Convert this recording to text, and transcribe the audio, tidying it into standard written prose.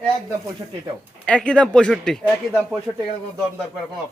একদম 65 এটাও। একই দাম 65। একই দাম 65, এখানে কোনো দর দর করার কোনো।